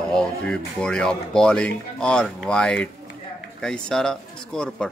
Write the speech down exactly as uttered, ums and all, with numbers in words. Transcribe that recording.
बहुत ही बढ़िया बॉलिंग और वाइड का इशारा स्कोर पर।